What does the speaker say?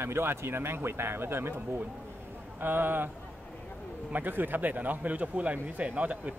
Mido RT นะแม่งห่วยแตกแล้วเกินไม่สมบูรณ์ มันก็คือแท็บเล็ตอะเนาะไม่รู้จะพูดอะไรเป็นพิเศษนอกจากอึด